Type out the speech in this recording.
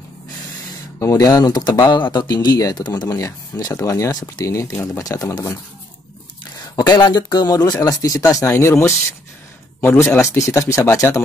Kemudian untuk tebal atau tinggi ya itu teman-teman ya. Ini satuannya seperti ini, tinggal dibaca teman-teman. Oke, lanjut ke modulus elastisitas. Nah, ini rumus modulus elastisitas bisa baca teman.